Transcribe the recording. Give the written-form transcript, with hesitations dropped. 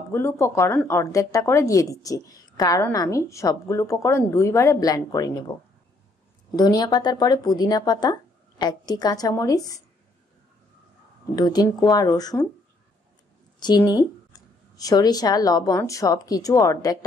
সবগুলো উপকরণ অর্ধেকটা করে দিয়ে দিচ্ছি, কারণ আমি সবগুলো উপকরণ দুইবারে ব্লেন্ড করে নেব। ধনিয়া পাতার পরে পুদিনা পাতা, একটি কাঁচামরিচ, 2-3 কোয়া রসুন, চিনি, সরিষা, লবণ সব কিছু অর্ধেকটা।